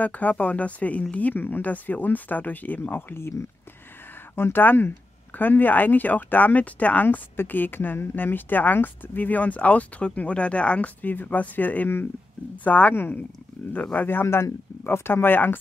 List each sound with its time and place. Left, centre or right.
0.0 s speech: left
3.2 s speech: left
4.4 s speech: left
14.2 s speech: left